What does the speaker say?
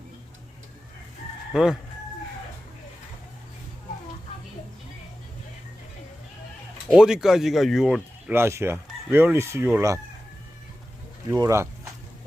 어? 어디까지가 your lot이야? Where is your lot? Your lot.